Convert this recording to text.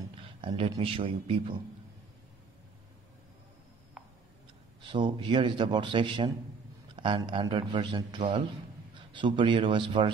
And let me show you people. So here is the about section and Android version 12, SuperiorOS version.